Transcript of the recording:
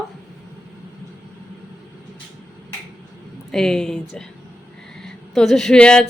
এই যে তোজো শুয়ে আছে।